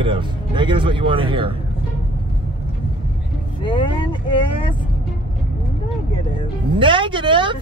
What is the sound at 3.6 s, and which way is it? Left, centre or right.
Speech, centre.